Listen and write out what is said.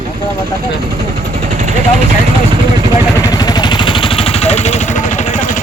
ఏ బాబు, సైడ్లో స్కూల్ పెట్టి బయట.